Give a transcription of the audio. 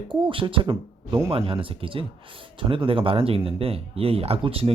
꼭 실책을 너무 많이 하는 새끼지. 전에도 내가 말한 적 있는데 얘 야구 지능.